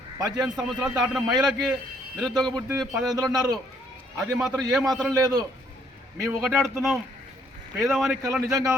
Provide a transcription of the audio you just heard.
18 సంవత్సరాలు దాటిన మహిళకి నిరుద్యోగ భృతి 1500 ఉన్నారు. అది మాత్రం ఏ మాత్రం లేదు. మేము ఒకటే అడుగుతున్నాం, పేదవానికి కళ నిజంగా.